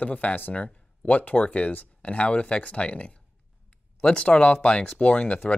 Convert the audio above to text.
Of a fastener, what torque is, and how it affects tightening. Let's start off by exploring the threaded